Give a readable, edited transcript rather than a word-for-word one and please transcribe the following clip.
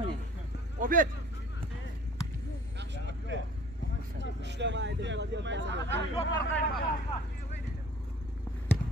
Obed.